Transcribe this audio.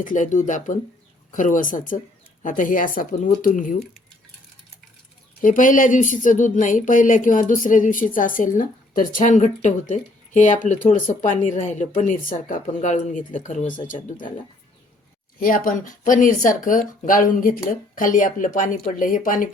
घेतलं दूध आपण खरवसाचं. आता हे असं आपण ओतून घेऊ. हे पहिल्या दिवशीचं दूध नाही, पहिल्या किंवा दुसऱ्या दिवशीचं असेल ना तर छान घट्ट होतं. हे आपलं थोडंसं पाणी राहिलं, पनीरसारखं आपण गाळून घेतलं खरवसाच्या दुधाला. हे आपण पनीरसारखं गाळून घेतलं. खाली आपलं पाणी पडलं, हे पाणी.